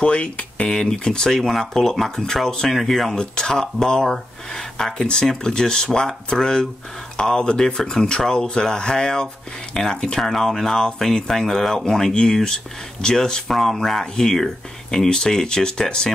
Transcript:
Tweak, and you can see when I pull up my control center here on the top bar, I can simply just swipe through all the different controls that I have, and I can turn on and off anything that I don't want to use just from right here. And you see it's just that simple.